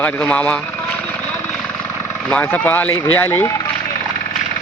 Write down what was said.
बघा तिथं मामा, माणसं पळाली, भियाली.